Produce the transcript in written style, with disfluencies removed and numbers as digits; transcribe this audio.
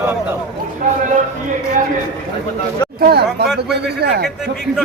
সংবাদ পরিবেশনের ক্ষেত্রে বিঘ্ন।